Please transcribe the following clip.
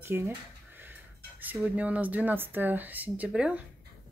Кенни. Сегодня у нас 12 сентября.